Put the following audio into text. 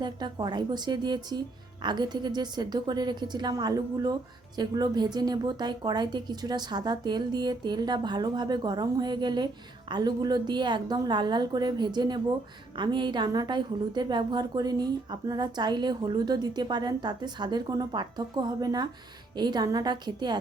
একটা কড়াই বসিয়ে দিয়েছি। আগে থেকে যে সেদ্ধ করে রেখেছিলাম আলুগুলো, সেগুলো ভেজে নেব। তাই কড়াইতে কিছুটা সাদা তেল দিয়ে তেলটা ভালোভাবে গরম হয়ে গেলে আলুগুলো দিয়ে একদম লাল লাল করে ভেজে নেব। আমি এই রান্নাটায় হলুদের ব্যবহার করিনি, আপনারা চাইলে হলুদও দিতে পারেন, তাতে স্বাদের কোনো পার্থক্য হবে না। এই রান্নাটা খেতে।